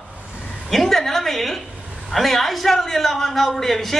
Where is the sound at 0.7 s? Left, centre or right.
Centre.